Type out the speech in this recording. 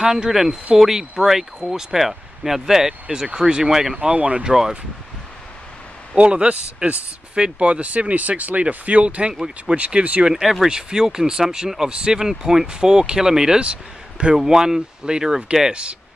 140 brake horsepower. Now that is a cruising wagon I want to drive. All of this is fed by the 76 litre fuel tank, which gives you an average fuel consumption of 7.4 kilometres per 1 litre of gas.